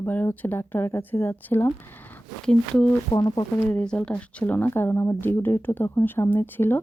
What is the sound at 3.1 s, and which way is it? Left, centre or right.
Speech, left.